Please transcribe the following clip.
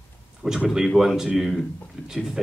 Which would lead one to think.